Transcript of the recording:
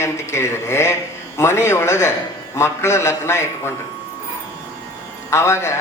ಅಂತ ಕೇಳಿದರೆ, ಮನೆಯೊಳಗೆ ಮಕ್ಕಳ ಲಗ್ನ ಇಟ್ಕೊಂಡ್ರು. ಆವಾಗ.